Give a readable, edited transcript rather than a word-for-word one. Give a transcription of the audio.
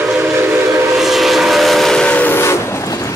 (no speech)